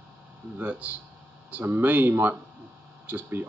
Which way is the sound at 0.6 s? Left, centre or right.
Right.